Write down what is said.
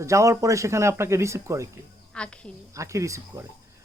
যাওয়ার পরে সেখানে আপনাকে রিসিভ করে কি? আখি। আখি রিসিভ করে।